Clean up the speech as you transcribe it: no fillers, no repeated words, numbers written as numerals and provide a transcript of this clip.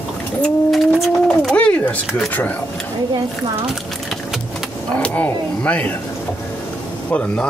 Ooh-wee, that's a good trout. Are you gonna smile? Oh, man. What a nice.